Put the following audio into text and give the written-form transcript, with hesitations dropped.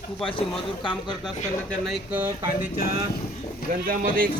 खूप असे मजूर काम करत असताना त्यांना एक कांद्याच्या गंजामध्ये एक.